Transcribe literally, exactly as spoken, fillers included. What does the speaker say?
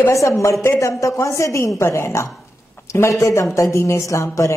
बस अब मरते दम तक कौन से दीन पर रहना, मरते दम तक दीन इस्लाम पर।